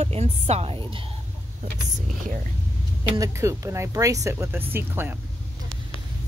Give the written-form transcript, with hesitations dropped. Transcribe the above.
Inside, let's see here, in the coop, and I brace it with a C-clamp.